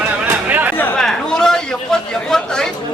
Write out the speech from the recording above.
170, 75.